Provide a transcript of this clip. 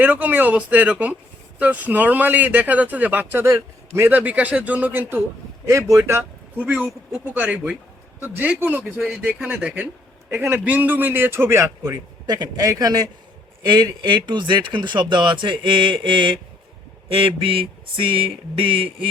এরকমই অবস্থা এরকম। তো নর্মালি দেখা যাচ্ছে যে বাচ্চাদের মেধা বিকাশের জন্য কিন্তু এই বইটা খুবই উপকারী বই। তো যে কোনো কিছু এই যেখানে দেখেন, এখানে বিন্দু মিলিয়ে ছবি আঁক করি, দেখেন এখানে এ টু জেড কিন্তু সব দেওয়া আছে, A A A B C D E।